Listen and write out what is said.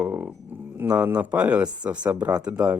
на палець це все брати. Да.